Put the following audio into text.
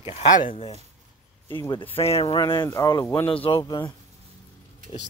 Hot in there. Even with the fan running, all the windows open, it's